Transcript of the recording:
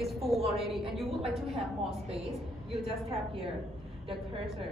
It's full already and you would like to have more space, you just tap here the cursor.